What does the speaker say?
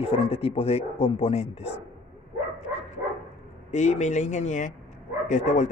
Diferentes tipos de componentes. Y me la ingenié que este voltaje.